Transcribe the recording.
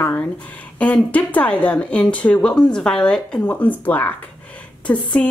Yarn and dip dye them into Wilton's Violet and Wilton's Black to see